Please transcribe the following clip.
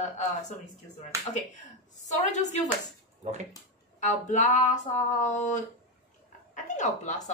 So many skills to run. Okay, Sorajo skill first. Okay. I'll blast out. I think I'll blast out.